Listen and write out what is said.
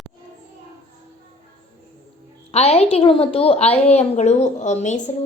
ಐಐಟಿಗಳು ಮತ್ತು ಐಐಎಂಗಳು ಮೀಸಲು.